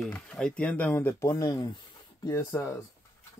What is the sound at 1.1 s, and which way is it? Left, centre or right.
Speech, left.